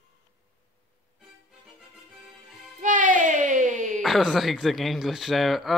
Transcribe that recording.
Hey! I was like, the game glitched out.